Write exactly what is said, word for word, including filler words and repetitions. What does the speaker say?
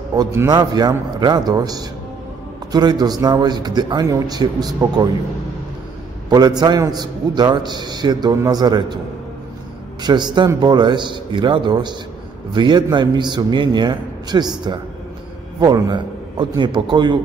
Odnawiam radość, której doznałeś, gdy anioł cię uspokoił, polecając udać się do Nazaretu. Przez tę boleść i radość wyjednaj mi sumienie czyste, wolne od niepokoju.